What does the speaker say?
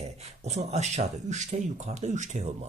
O zaman aşağıda 3T, yukarıda 3T olmalı.